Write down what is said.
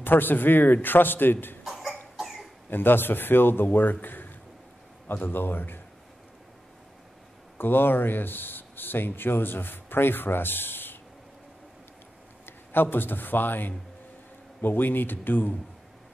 Persevered, trusted, and thus fulfilled the work of the Lord. Glorious Saint Joseph, pray for us. Help us to find what we need to do.